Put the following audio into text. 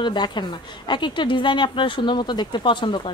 দেখেন না, এক একটা ডিজাইনে আপনারা সুন্দর মতো দেখতে পছন্দ করেন।